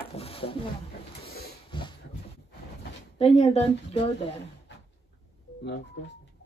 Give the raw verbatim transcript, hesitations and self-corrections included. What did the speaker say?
Yeah. Daniel, don't go there. No, of course.